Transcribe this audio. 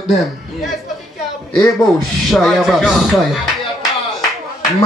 Them. Ebo Shaya Basaya.